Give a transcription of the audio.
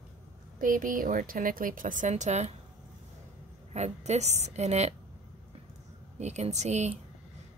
Baby, or technically placenta, had this in it. You can see.